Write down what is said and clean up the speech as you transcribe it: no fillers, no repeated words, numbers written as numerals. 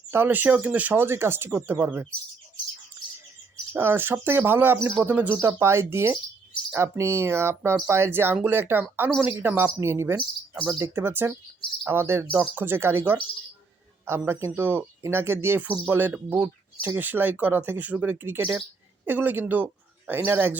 তাহলে সেও কিন্তু সহজেই কাজটি করতে পারবে। সবথেকে ভালো আপনি প্রথমে জুতা পায়ে দিয়ে আপনি আপনার পায়ের যে আঙ্গুলে একটা আনুমানিক একটা মাপ নিয়ে নেবেন। আপনারা দেখতে পাচ্ছেন আমাদের দক্ষ যে কারিগর, আমরা কিন্তু ইনাকে দিয়ে ফুটবলের বুট থেকে সেলাই করা থেকে শুরু করে ক্রিকেটের এগুলো কিন্তু এনার এক।